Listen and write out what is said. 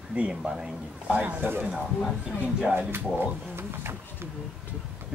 Deyin bana İngilizce. Buy, satın almak. İkinci hali bought.